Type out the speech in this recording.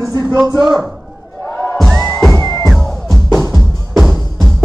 Filter.